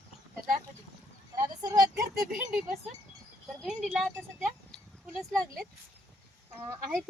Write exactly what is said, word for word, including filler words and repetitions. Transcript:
तर दाखवते. तर आता सुरुवात करते भेंडीपासून. तर भेंडीला आता सध्या फुलंच लागलेत. अं, आहेत.